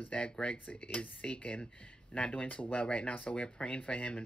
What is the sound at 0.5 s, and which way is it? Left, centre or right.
Speech, left.